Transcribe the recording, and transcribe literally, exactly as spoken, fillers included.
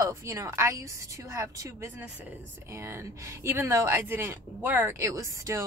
You know, I used to have two businesses, and even though I didn't work, it was still